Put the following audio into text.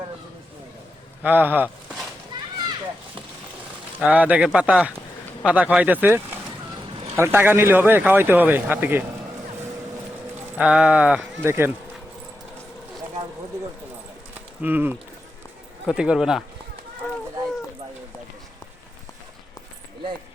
হ্যাঁ হ্যাঁ হ্যাঁ, দেখেন পাতা পাতা খাওয়াইতেছে। আর টাকা নিলে হবে, খাওয়াইতে হবে হাতিকে। দেখেন। ক্ষতি করবে না।